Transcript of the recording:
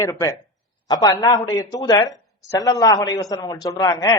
இருப்பேன். அப்ப அல்லாஹ்வுடைய தூதர் ஸல்லல்லாஹு அலைஹி வஸல்லம் அவர்கள் சொல்றாங்க.